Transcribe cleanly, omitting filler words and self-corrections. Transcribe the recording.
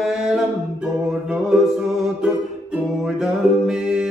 Velan por nosotros, cuidan.